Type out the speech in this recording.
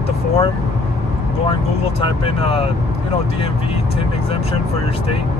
The form, go on Google, type in DMV tint exemption for your state.